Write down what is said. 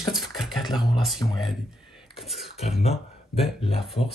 كتفكرك هاد la relation هادي؟ كتفكرنا ب la force.